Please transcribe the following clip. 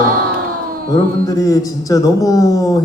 여러분들이 진짜 너무.